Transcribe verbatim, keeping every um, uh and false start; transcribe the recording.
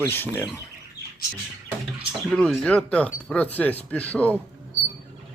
Почнемо. Друзі, отак процес пішов.